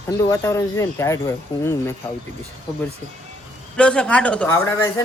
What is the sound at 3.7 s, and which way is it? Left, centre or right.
Speech, centre.